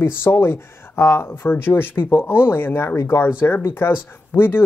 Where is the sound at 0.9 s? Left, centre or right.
Left.